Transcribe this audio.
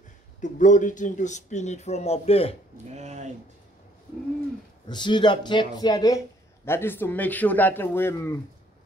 To blow the thing to spin it from up there. Right. You see that texture there? That is to make sure that when